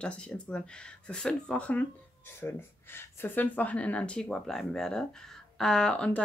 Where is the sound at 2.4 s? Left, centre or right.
Left.